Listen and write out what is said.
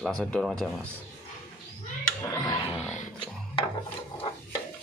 Langsung dorong aja, Mas. Nah, gitu.